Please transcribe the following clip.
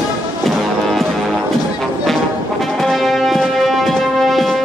(no speech)